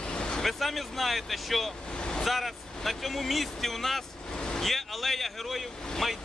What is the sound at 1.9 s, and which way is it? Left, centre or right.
Vehicle, left.